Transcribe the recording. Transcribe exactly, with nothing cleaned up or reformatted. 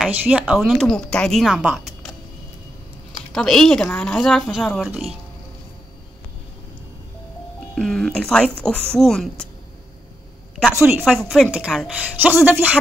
عايش فيها، أو ان أنتم مبتعدين عن بعض. طب إيه يا جماعة، أنا عايزه اعرف مشاعره برضه إيه. ال Five of Wand، لا sorry، ال Five of Pentacle. الشخص ده في حد.